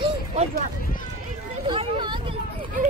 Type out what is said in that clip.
One drop.